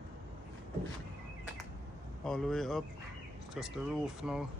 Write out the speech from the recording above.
All the way up, just the roof now.